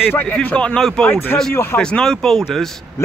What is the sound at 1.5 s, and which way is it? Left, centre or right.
Speech, left.